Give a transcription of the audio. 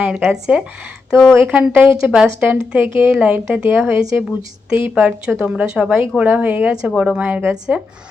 মায়ের কাছে। তো এখানটায় হচ্ছে বাস স্ট্যান্ড থেকে লাইনটা দেওয়া হয়েছে, বুঝতেই পারছো তোমরা সবাই, ঘোরা হয়ে গেছে বড় মায়ের কাছে।